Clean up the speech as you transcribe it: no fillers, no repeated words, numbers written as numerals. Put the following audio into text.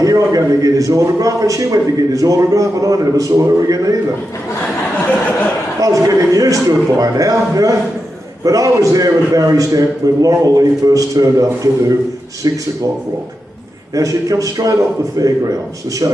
Here I'm going to get his autograph, and she went to get his autograph, and I never saw her again either. I was getting used to it by now, you know. But I was there with Barry Stamp when Lauralee first turned up to do 6 O'Clock Rock. Now, she'd come straight off the fairgrounds. The show